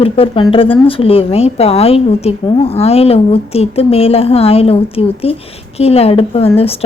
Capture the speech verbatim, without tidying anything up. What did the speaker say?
Prepare பண்ணுறதுன்னு சொல்லிடுறேன். இப்போ ஆயில் ஊற்றிக்குவோம். ஆயிலை ஊற்றிட்டு மேலாக ஆயிலை ஊற்றி ஊற்றி கீழே அடுப்பை வந்து.